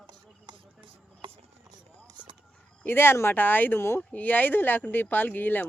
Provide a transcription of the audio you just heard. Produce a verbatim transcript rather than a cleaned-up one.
ఇదే అనమాట ఆయుధము. ఈ ఆయుధం లేకుంటే ఈ పాలు గీయలేము.